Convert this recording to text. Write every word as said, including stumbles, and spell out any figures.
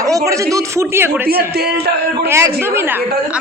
ও করেছে দুধ ফুটিয়ে করেছে। তেলটা বের করে একদমই না। এটা যদি।